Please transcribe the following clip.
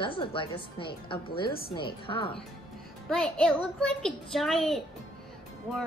Does look like a snake, a blue snake, huh? But it looks like a giant worm.